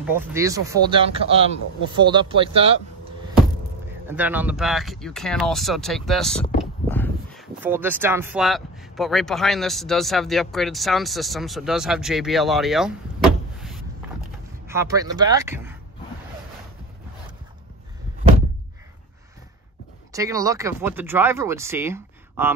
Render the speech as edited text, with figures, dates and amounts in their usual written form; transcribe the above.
Both of these will fold down, will fold up like that. And then on the back, you can also take this, fold this down flat, but right behind this, it does have the upgraded sound system, so it does have JBL audio. Hop right in the back. Taking a look of what the driver would see.